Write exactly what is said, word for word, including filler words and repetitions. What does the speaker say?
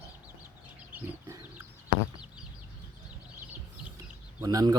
นี่ วันนั้นก็